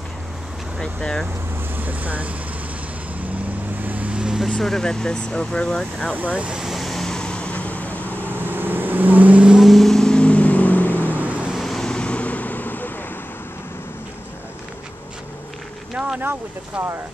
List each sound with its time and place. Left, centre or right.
0.7 s speech: centre
1.8 s speech: right
3.8 s vehicle: right
4.1 s vehicle: centre
4.6 s speech: centre
6.1 s speech: right
6.7 s vehicle: centre
7.3 s vehicle: left
8.3 s vehicle: right
9.6 s vehicle: centre; by 11.1 s left
11.1 s vehicle: right
11.5 s vehicle: centre
11.8 s vehicle: left
16.2 s speech: right